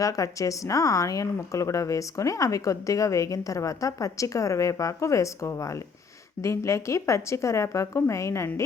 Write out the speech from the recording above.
Cut చేసిన onion ముక్కలు కూడా వేసుకొని అవి కొద్దిగా వేగిన తర్వాత పచ్చి కరివేపాకు వేసుకోవాలి. దీంట్లోకి పచ్చి కరివేపాకు మెయిన్ అండి.